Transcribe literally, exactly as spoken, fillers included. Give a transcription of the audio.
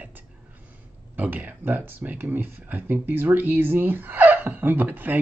Okay, that's making me, I think these were easy, but thank